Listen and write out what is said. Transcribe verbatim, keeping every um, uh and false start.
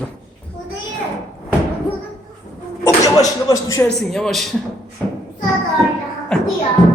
Buradayım. Hop, yavaş yavaş düşersin, yavaş. Haklı ya.